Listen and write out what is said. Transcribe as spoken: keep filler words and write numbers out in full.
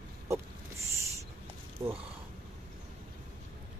Oops. Oh.